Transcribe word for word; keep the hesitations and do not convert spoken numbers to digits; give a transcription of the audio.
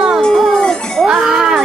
Ah.